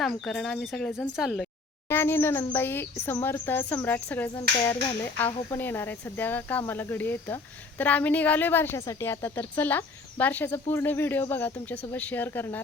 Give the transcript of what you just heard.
नामकरण. आम्ही सगळेजण चाललोय आणि ननंदबाई, समर्थ, सम्राट सगळेजण तयार झाले. आहो पण येणार आहेत, सध्या कामाला गडी येतं. तर आम्ही निघालोय बारशासाठी आता. तर चला, बारशाचा पूर्ण व्हिडिओ बघा, तुमच्यासोबत शेअर करणार.